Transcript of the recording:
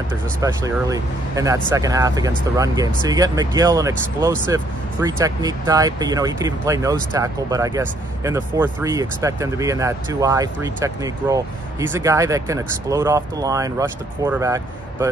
Panthers, especially early in that second half against the run game. So you get McGill, an explosive three technique type. You know, he could even play nose tackle, but I guess in the 4-3, you expect him to be in that 2-eye, three technique role. He's a guy that can explode off the line, rush the quarterback. But